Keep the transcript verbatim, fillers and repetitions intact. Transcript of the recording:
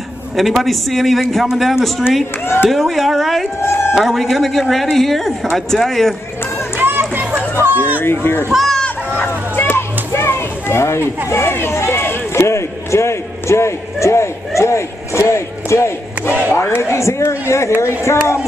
Anybody see anything coming down the street? Do we? All right? Are we going to get ready here? I tell you. Here, here. All right. Jake, Jake, Jake, Jake, Jake, Jake, Jake. I think he's hearing you. Here he comes.